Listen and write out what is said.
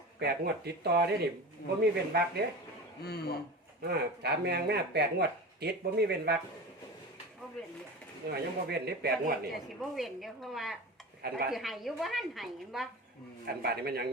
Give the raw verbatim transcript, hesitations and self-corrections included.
แปดงวดติดต่อได้ดิบ่มีเว้นวรรคเด้ อืม อ่าถามแมงแม่แปดงวดติดบ่มีเว้นวรรค บ่เว้นเลย เออยังบ่เว้นเด้แปดงวดนี่ จะสิบ่เว้นเดี๋ยวเพราะว่า อันว่า สิให้อยู่บ่ทันให้เห็นบ่ อันบาดนี่มันหยัง